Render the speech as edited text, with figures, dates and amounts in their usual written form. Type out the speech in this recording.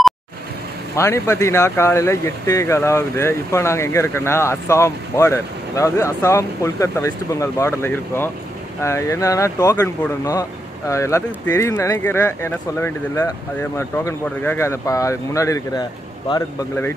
மணி பார்த்தீங்கன்னா காலையில் 8:15 ஆகுது. இப்போ நாங்கள் எங்கே இருக்கோன்னா அசாம் பார்டர், அதாவது அசாம் கொல்கத்தா வெஸ்ட் பெங்கால் பார்டரில் இருக்கோம். என்னன்னா டோக்கன் போடணும். எல்லாத்துக்கும் தெரியும்னு நினைக்கிறேன், என்ன சொல்ல வேண்டியதில்லை. அதே மாதிரி டோக்கன் போடுறதுக்காக அந்த அதுக்கு முன்னாடி இருக்கிற பாரத் பங்கில் வெயிட்.